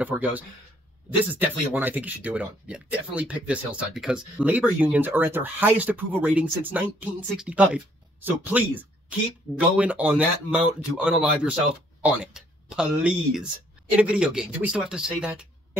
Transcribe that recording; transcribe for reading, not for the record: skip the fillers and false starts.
Metaphor goes, this is definitely the one I think you should do it on. Yeah, definitely pick this hillside because labor unions are at their highest approval rating since 1965. So please keep going on that mountain to unalive yourself on it. Please. In a video game, do we still have to say that?